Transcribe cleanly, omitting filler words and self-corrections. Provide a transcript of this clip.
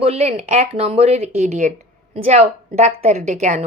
বললেন, এক নম্বরের ইডিয়েট, যাও ডাক্তার ডেকে আনো।